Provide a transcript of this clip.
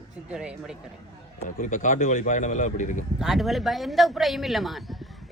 சிற்றுரையை முடிக்கிறேன். குறிப்பாக காட்டு வழி பயணம் எல்லாம் எப்படி இருக்கு? காட்டு வழி எந்த குறையும் இல்லைம்மா.